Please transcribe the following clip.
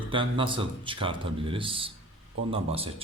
Kökten nasıl çıkartabiliriz? Ondan bahsedeceğim.